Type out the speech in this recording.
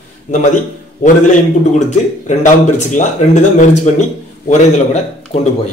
இந்த மாதிரி ஒரு இதில் இன்புட் கொடுத்து ரெண்டாவும் பிரிச்சுக்கலாம். ரெண்டு தான் மெர்ஜ் பண்ணி ஒரே இதில் கூட கொண்டு போய்.